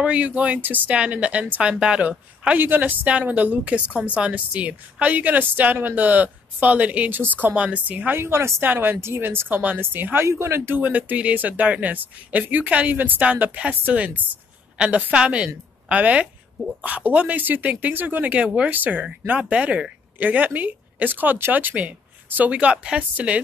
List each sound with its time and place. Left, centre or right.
0.0 s speech: right
2.0 s speech: right
8.2 s speech: right
8.6 s speech: right
10.2 s speech: right
10.8 s speech: right